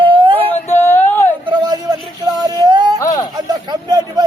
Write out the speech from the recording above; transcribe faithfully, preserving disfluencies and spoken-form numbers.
போய் வந்து மந்திரவாதி வந்திருக்கிறாரு. ஆ. அந்த கம்யூனிட்டி.